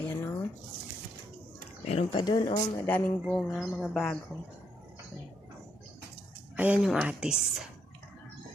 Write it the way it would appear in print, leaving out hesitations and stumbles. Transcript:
Ayan o. Meron pa dun, oh, madaming bunga, mga bago. Ayan yung atis.